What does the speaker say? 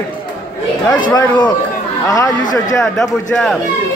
Nice right hook. Aha, use your jab, double jab.